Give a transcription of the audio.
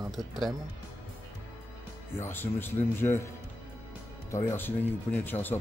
Máte trému? Já si myslím, že tady asi není úplně čas a